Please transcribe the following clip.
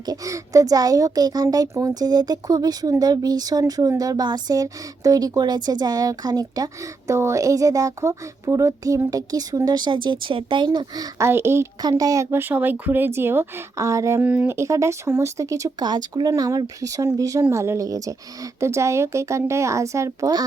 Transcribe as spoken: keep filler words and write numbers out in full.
তো যাই হোক, এখানটায় পৌঁছে যেতে খুবই সুন্দর, ভীষণ সুন্দর বাঁশের তৈরি করেছে খানিকটা। তো এই যে দেখো পুরো থিমটা কি সুন্দর সাজিয়েছে, তাই না? আর এইখানটায় একবার সবাই ঘুরে যেও। আর এখানটায় সমস্ত কিছু কাজগুলো না আমার ভীষণ ভীষণ ভালো লেগেছে। তো যাই হোক, এখানটায় আসার পর।